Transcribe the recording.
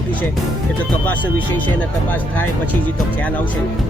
છે. એ તો તપાસનો વિષય છે અને તપાસ થાય પછી જ તો ખ્યાલ આવશે.